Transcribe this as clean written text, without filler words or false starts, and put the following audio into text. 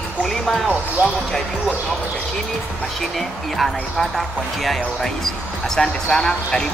Mkulima wa kiwango cha juu, wa kiwango cha chini, mashine anaipata kwa njia ya urahisi. Asante sana, karibu.